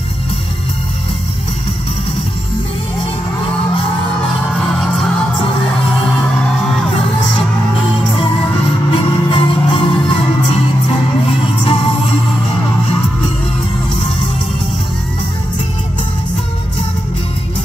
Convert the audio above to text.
ไม่คิดยอมแพ้ไม่เคยท้อใจ เพราะฉันมีเธอเป็นแรงพลังที่ทำให้ใจ บางทีต้องสู้จนเหนื่อย